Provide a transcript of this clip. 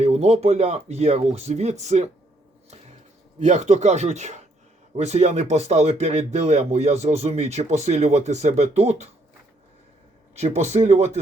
Рівнополя, є рух звідси. Як то кажуть, росіяни постали перед дилемою, я зрозумів, чи посилювати себе тут, чи посилювати.